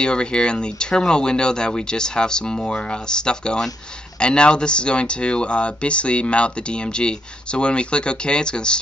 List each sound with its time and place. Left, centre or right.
0.0 s speech: left